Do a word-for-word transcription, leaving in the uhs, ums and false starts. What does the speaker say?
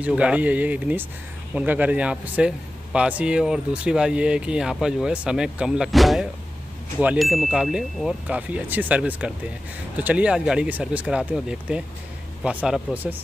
जो गाड़ी है ये इग्निस, उनका गैरेज यहाँ से पास ही है। और दूसरी बात ये है कि यहाँ पर जो है समय कम लगता है ग्वालियर के मुकाबले और काफ़ी अच्छी सर्विस करते हैं। तो चलिए आज गाड़ी की सर्विस कराते हैं और देखते हैं बहुत सारा प्रोसेस।